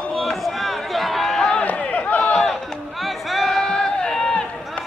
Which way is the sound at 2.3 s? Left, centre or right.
Centre.